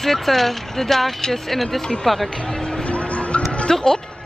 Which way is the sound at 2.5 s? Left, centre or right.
Centre.